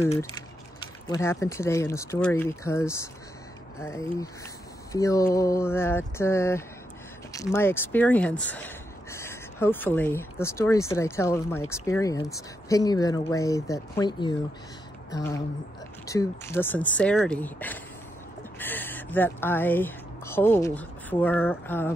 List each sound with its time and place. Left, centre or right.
1.0 s speech: centre